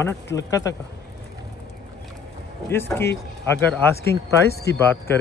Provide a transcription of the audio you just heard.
लक्का तक। इसकी अगर आस्किंग प्राइस की बात करें।